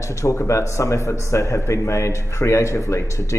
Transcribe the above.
To talk about some efforts that have been made creatively to deal